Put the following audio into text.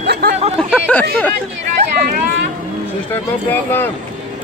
Sister, no problem.